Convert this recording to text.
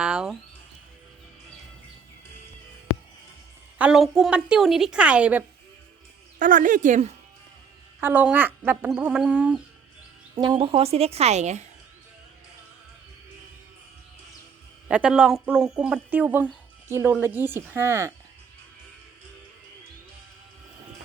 ว ถ้าลงกลุ่มบ้านติ้วนี่ได้ขายแบบ ตลอดเลยเจมส์ ถ้าลงอะแบบมันยังบ่พอสิได้ขายไง แล้วจะลองลงกลุ่มบ้านติ้วเบิ่ง กิโลละ 25